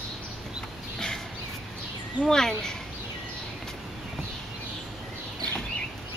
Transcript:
1.